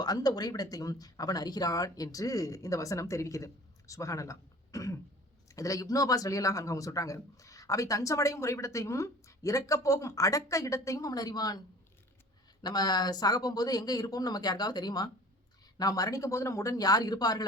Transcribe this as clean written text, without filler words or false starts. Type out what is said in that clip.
அந்த உறைவிடத்தையும் அவன் அறிகிறான் என்று இந்த வசனம் தெரிவிக்குது. சுபஹானல்லாஹ். இதுல இப்னு அப்பாஸ் ரலியல்லாஹு அன்ஹு அவங்க சொல்றாங்க, அவை தஞ்சமடையும் உறைவிடத்தையும் இறக்கப் போகும் அடக்க இடத்தையும் அவன் அறிவான். நம்ம சாக போகும்போது எங்க இருப்போம் நமக்கு யாருக்காவது தெரியுமா? நாம் மரணிக்கும் போது நம் உடன் யார் இருப்பார்கள்?